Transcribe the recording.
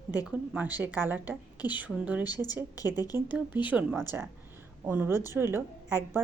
দেখুন মাংসের কালারটা কি সুন্দর এসেছে, খেতে কিন্তু ভীষণ মজা। অনুরোধ রইল একবার।